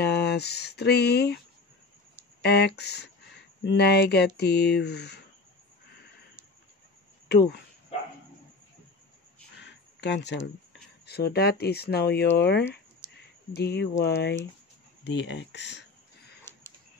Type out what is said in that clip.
3 x negative 2 cancelled. So that is now your dy dx.